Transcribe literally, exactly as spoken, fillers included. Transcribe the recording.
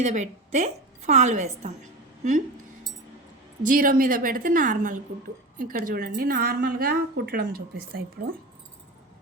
మీద పెడితే ఫాల్ వేస్తాం, జీరో మీద పెడితే నార్మల్ కుట్టు. ఇక్కడ చూడండి, నార్మల్గా కుట్టడం చూపిస్తా ఇప్పుడు.